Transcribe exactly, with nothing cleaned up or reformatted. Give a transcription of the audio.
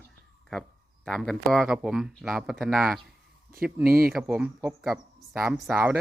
ครับตามกันต่อครับผมลาวพัฒนา คลิปนี้ครับผมพบกับสามสาวเด้อ